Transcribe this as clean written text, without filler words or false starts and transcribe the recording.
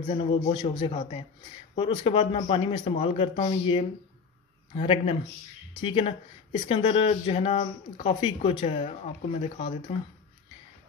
हैं ना वो बहुत शौक से खाते हैं। और उसके बाद मैं पानी में इस्तेमाल करता हूँ ये रेगनम, ठीक है ना। इसके अंदर जो है ना काफ़ी कुछ है, आपको मैं दिखा देता हूँ।